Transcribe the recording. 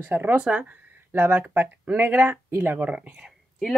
Rosa, la backpack negra y la gorra negra. Y